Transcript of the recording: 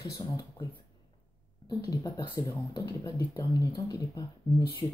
Son entreprise. Tant qu'il n'est pas persévérant, tant qu'il n'est pas déterminé, tant qu'il n'est pas minutieux,